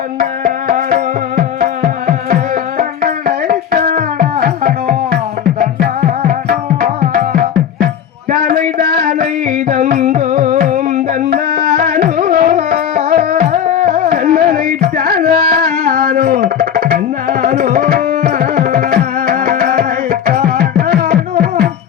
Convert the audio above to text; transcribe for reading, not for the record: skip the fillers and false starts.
தன்னானோ. தன்னை தானானோ தன்னானோ. தானை தானை தந்தோம் தன்னானோ, தன்னனை தானானோ தன்னானோ. தானானோ.